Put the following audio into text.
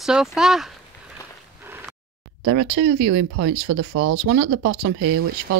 So far. There are two viewing points for the falls, one at the bottom here which follows